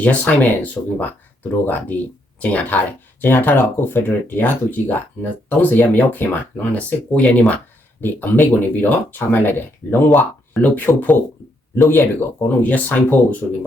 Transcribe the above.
ရပ်ဆိုင်းမယ်ဆိုပြီးမှသူတို့ကဒီကြေညာထားတယ်။ကြေညာထားတော့အခု Federal တရားသူကြီးက30ရက်မရောက်ခင်မှာနော်29ရက်နေ့မှာဒီအမိန့်ကိုနေပြီးတော့ချမှတ်လိုက်တယ်။လုံးဝအလုပ်ဖြုတ်ဖို့လုပ်ရက်တွေကိုအကုန်လုံးရပ်ဆိုင်းဖို့ဆိုပြီး။